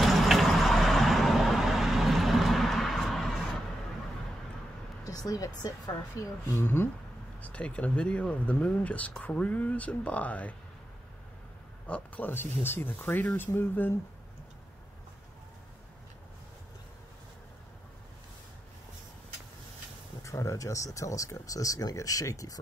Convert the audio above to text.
Just leave it sit for a few. Mm-hmm. Just taking a video of the moon just cruising by. Up close, you can see the craters moving. I'm gonna try to adjust the telescope, so this is gonna get shaky for